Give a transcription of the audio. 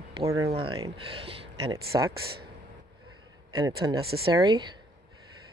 Borderline. And it sucks. And it's unnecessary.